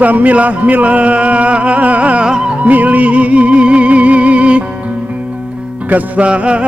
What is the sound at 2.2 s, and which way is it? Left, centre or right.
Music, right.